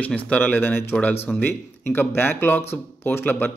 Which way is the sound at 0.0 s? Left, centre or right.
Left.